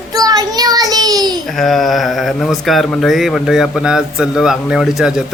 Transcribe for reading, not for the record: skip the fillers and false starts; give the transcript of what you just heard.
हा, नमस्कार मंडळी. मंडळी, आपण आज चाललो आंगणेवाडीच्या.